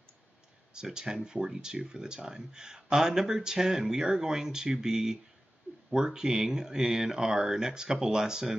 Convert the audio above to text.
So 10:42 for the time. Number 10, we are going to be working in our next couple lessons.